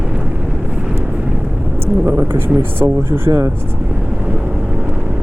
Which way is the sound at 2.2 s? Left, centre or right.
Right.